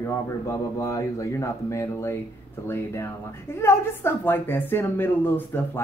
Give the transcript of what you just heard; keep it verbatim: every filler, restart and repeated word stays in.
Armor, blah, blah, blah. He was like, you're not the man to lay to lay it down. You know, just stuff like that. Sentimental little stuff like